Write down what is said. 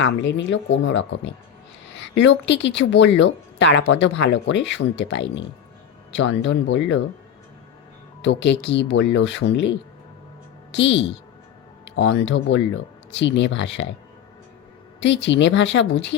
সামলে নিল কোনো রকমে। লোকটি কিছু বলল, তারাপদ ভালো করে শুনতে পায়নি। চন্দন বলল, তোকে কি বলল শুনলি? কি? অন্ধ বলল, চীনে ভাষায়। তুই চীনে ভাষা বুঝিস?